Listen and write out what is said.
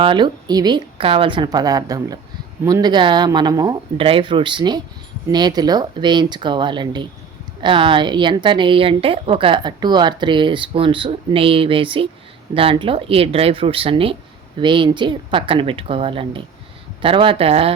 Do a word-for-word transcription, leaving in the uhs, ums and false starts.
పాలు ఇవి కావలసిన పదార్థములు. ముందుగా మనము డ్రై ఫ్రూట్స్ని నేతిలో వేయించుకోవాలండి. ఎంత నెయ్యి అంటే ఒక two are three spoons నెయ్యి వేసి దాంట్లో ఈ డ్రై ఫ్రూట్స్ అన్నీ వేయించి పక్కన పెట్టుకోవాలండి. తర్వాత.